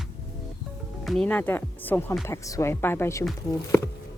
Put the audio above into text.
อันนี้น่าจะทรง compact สวยปลายใบชมพู